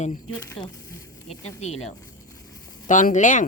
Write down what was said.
จุดตัว เฮ็ดจั่งซี้แล้ว ตอนแลง